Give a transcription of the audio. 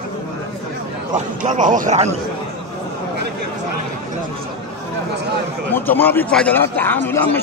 راح تتلربح واخر عني. مو انت ما بيك فايده، لا تحامي ولا.